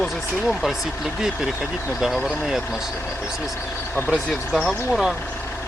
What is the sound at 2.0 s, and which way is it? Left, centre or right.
Speech, centre.